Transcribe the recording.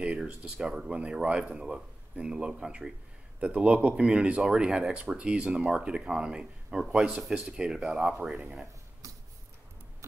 Discovered when they arrived in the Low Country, that the local communities already had expertise in the market economy and were quite sophisticated about operating in it.